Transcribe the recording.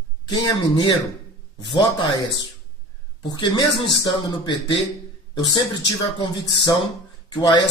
Quem é mineiro, vota Aécio. Porque mesmo estando no PT, eu sempre tive a convicção que o Aécio